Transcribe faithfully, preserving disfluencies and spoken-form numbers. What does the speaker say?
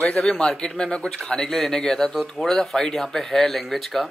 Guys अभी market में मैं कुछ खाने के लिए लेने गया था, तो थोड़ा सा फाइट यहाँ पे है लैंग्वेज का।